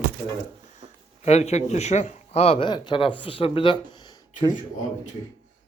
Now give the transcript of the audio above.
Erkek dişi. Abi her taraf fısır bir de Tüy abi tüy.